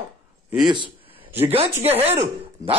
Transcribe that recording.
Isso. Gigante guerreiro.